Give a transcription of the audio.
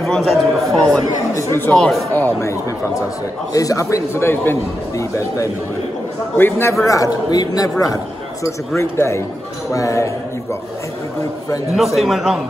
Everyone's heads would have fallen. It's been so good. Oh mate, it's been fantastic. I think today's been the best day of my life. We've never had such a group day where you've got every group of friends. Nothing went wrong.